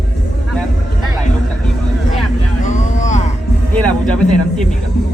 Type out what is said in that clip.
แม่ไหลลงจากนี่หมดเลย นี่แหละผมจะไปใส่น้ำจิ้มอีกครับ